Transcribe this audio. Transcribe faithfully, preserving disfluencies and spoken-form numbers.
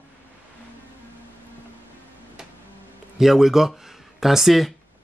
Here we go. You can see.